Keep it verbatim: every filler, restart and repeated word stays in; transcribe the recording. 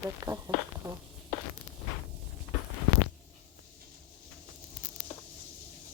Bir dakika. Heh, tamam.